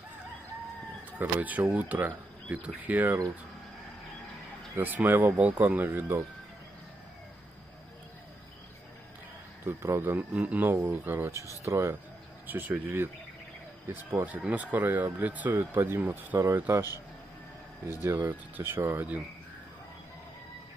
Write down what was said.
Короче, утро, петухи орут. Это с моего балкона видок. Тут, правда, новую, короче, строят. Чуть-чуть вид испортили. Но скоро ее облицуют, поднимут второй этаж и сделают тут еще один.